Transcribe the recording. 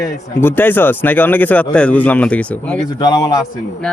ঘুরতে আইছস নাকি অন্য কিছু করতে আইছস? বুঝলাম না তো কিছু। কোনো কিছু ডলামালা আসেনি।